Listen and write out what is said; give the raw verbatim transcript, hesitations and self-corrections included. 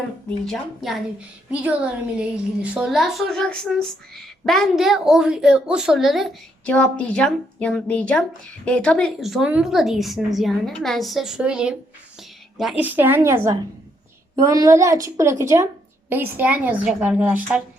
Yanıtlayacağım. Yani videolarım ile ilgili sorular soracaksınız. Ben de o, e, o soruları cevaplayacağım, yanıtlayacağım. E, tabi zorunlu da değilsiniz yani. Ben size söyleyeyim. Yani isteyen yazar. Yorumları açık bırakacağım ve isteyen yazacak arkadaşlar.